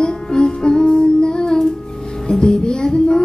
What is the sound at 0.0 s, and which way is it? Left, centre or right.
Music, centre.